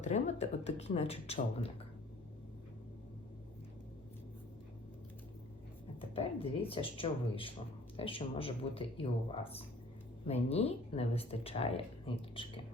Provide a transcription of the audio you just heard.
Отримати отакий, наче човник. А тепер дивіться, що вийшло. Те, що може бути і у вас. Мені не вистачає ниточки.